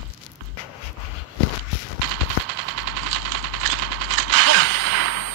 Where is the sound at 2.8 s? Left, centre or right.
Right.